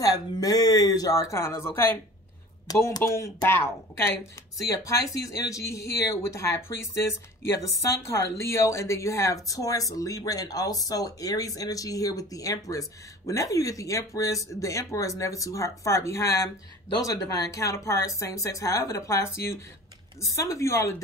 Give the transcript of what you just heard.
Have major arcanas, okay? Boom, boom, bow, okay? So you have Pisces energy here with the High Priestess. You have the Sun card, Leo, and then you have Taurus, Libra, and also Aries energy here with the Empress. Whenever you get the Empress, the Emperor is never too far behind. Those are divine counterparts, same sex, however it applies to you. Some of you all are